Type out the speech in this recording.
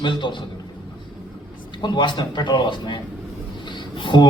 Smell ತೋರಿಸೋದು, ಒಂದು ವಾಸನೆ, ಪೆಟ್ರೋಲ್ ವಾಸನೆ. ಹೂ.